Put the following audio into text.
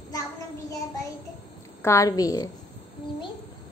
যাব না বিয়ের বাড়িতে। কার বিয়ে? মিমি।